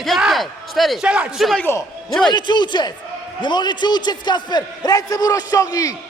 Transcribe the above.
Pięknie, 4. Siadaj, trzymaj go! Nie Trzymaj. może ci uciec! Nie może ci uciec, Kasper! Ręce mu rozciągnij!